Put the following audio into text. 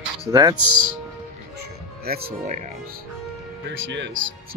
So that's the lighthouse. There she is.